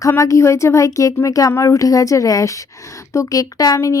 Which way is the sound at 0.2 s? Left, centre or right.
Left.